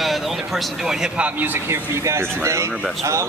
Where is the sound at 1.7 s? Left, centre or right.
Right.